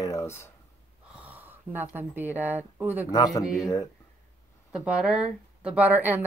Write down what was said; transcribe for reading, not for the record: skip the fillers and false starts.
Nothing beat it. Ooh, the gravy. Nothing beat it. The butter. The butter and